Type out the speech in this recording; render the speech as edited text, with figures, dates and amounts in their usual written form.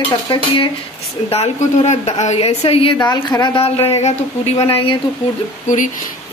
तब तक ये दाल को थोड़ा ऐसा ये दाल खरा दाल रहेगा तो पूरी बनाएंगे तो पूरी।